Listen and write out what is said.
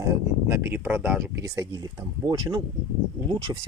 На перепродажу пересадили там больше. Ну, лучше всего.